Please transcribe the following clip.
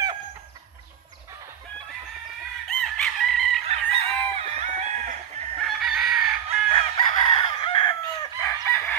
(no speech)